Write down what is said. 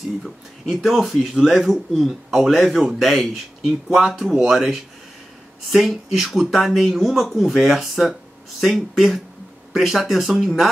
Então eu fiz do level 1 ao level 10 em 4 horas, sem escutar nenhuma conversa, sem prestar atenção em nada.